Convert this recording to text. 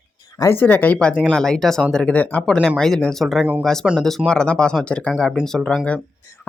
ஐஸ்வர்யா கை பார்த்தீங்கன்னா லைட்டாக சவுந்திருக்குது. அப்போ உடனே மைதிலி வந்து சொல்கிறாங்க, உங்கள் ஹஸ்பண்ட் வந்து சுமாராக தான் பாசம் வச்சிருக்காங்க அப்படின்னு சொல்கிறாங்க.